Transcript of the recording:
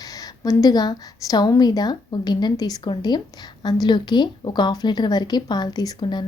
ముందుగా స్టవ్ మీద ఒక గిన్నెను తీసుకోండి. అందులోకి ఒక హాఫ్ లీటర్ వరకు పాలు తీసుకున్నాను.